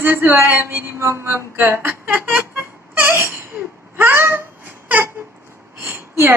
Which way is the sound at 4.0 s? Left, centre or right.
Right.